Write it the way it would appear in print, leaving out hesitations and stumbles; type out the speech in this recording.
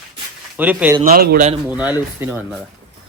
ഒരു പെരുന്നാൾ കൂടാൻ 3-4 ദിവസത്തിന് വന്നതാ.